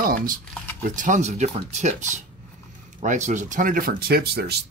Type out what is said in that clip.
Comes with tons of different tips, right? So there's a ton of different tips. There's